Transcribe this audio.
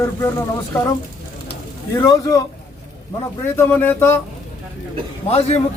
పేరు పేరున నమస్కారం. ఈరోజు మన ప్రియతమ నేత మాజీ ముఖ్య